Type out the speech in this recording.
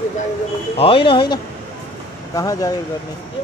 होइन होइन, कहाँ जागिर गर्ने?